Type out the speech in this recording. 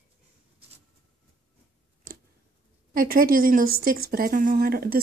I tried using those sticks, but I don't know how to. This